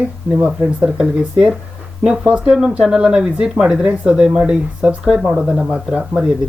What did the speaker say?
ನಿಮ್ಮ friend ಸರ್ಕಲ್ಗೆ share. ನೀವು first time ನಮ್ಮ ಚಾನಲನ್ನು ವಿಸಿಟ್ ಮಾಡಿದರೆ, ಸೊ ದಯಮಾಡಿ ಸಬ್ಸ್ಕ್ರೈಬ್ ಮಾಡೋದನ್ನು ಮಾತ್ರ ಮರೆಯದಿರಿ.